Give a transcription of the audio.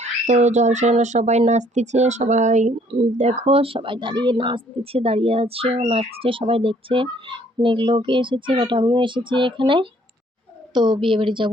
তো জলসা সবাই নাচতেছে, সবাই দেখো সবাই দাঁড়িয়ে নাচতেছে, দাঁড়িয়ে আছে, নাচছে, সবাই দেখছে। অনেক লোক এসেছে, বাট আমিও এসেছি এখানে। তো বিয়ে বাড়ি যাব।